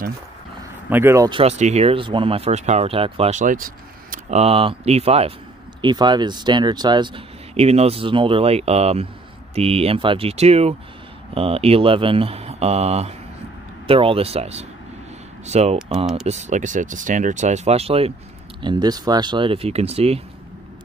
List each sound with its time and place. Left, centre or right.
0.8 s speech: centre
1.4 s speech: right